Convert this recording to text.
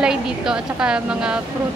Dito at saka mga fruit.